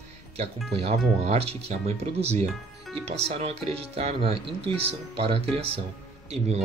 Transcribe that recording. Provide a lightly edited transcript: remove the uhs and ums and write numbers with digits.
que acompanhavam a arte que a mãe produzia, e passaram a acreditar na intuição para a criação. Em